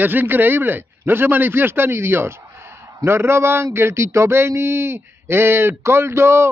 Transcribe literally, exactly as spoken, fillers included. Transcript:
Es increíble, no se manifiesta ni Dios. Nos roban el Tito Beni, el Koldo.